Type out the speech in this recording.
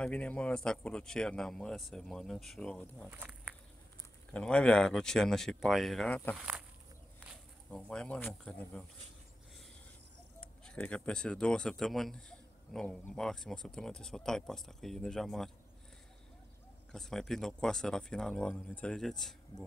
Mai vine mă ăsta cu lucerna, mă, să mănânc și eu odată. Că nu mai vrea lucernă și paie, gata. Nu mai mănâncă nimeni. Și cred că peste 2 săptămâni, nu, maxim o săptămână trebuie să o tai pe asta, că e deja mare. Ca să mai prind o coasă la finalul anului, înțelegeți? Bun.